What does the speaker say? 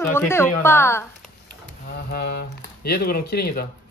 뭔데, 오빠? 아하, 얘도 그럼 키링이다.